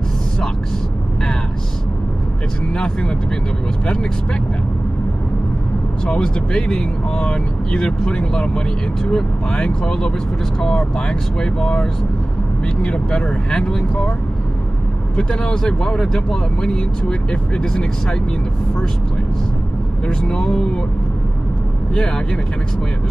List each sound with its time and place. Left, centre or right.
2.7 s speech: centre
6.0 s speech: centre
15.1 s speech: centre
20.1 s speech: centre